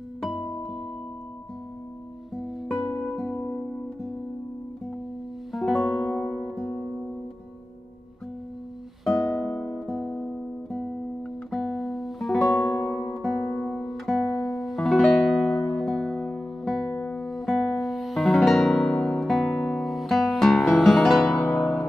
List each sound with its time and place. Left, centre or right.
0.2 s music: centre
2.7 s music: centre
3.3 s music: centre
5.5 s music: centre
9.0 s music: centre
11.5 s guitar: centre
12.5 s music: centre
13.1 s music: centre